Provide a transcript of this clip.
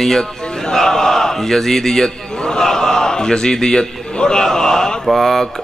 यजीदियत, यजीदियत, पाक।